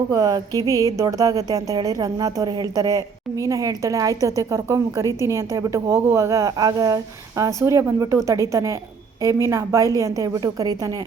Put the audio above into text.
ಕಿವಿ ದೊಡ್ಡದಾಗುತ್ತೆ ಅಂತ ಹೇಳಿ ರಂಗನಾಥ್ ಅವರು ಹೇಳ್ತಾರೆ. ಮೀನಾ ಹೇಳ್ತಾಳೆ, ಆಯ್ತು ಅತ್ತೆ ಕರ್ಕೊಂಡ್ ಕರಿತೀನಿ ಅಂತ ಹೇಳ್ಬಿಟ್ಟು ಹೋಗುವಾಗ ಆಗ ಸೂರ್ಯ ಬಂದ್ಬಿಟ್ಟು ತಡೀತಾನೆ. ಏ ಮೀನಾ ಬಾಯ್ಲಿ ಅಂತ ಹೇಳ್ಬಿಟ್ಟು ಕರೀತಾನೆ.